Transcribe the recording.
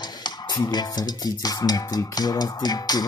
Tiras artiches matriqueras.